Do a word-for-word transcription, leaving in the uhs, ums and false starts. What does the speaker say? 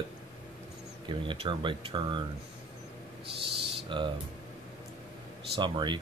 Giving a turn-by-turn um, summary.